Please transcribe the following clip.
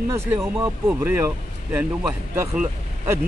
الناس اللي هما pauvres، اللي عندهم واحد الدخل. أدنى.